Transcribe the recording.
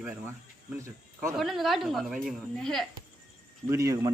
பாருங்க மினிஸ்டர். கொண்டு வந்து காட்டுங்க. வையுங்க. வீடியோ.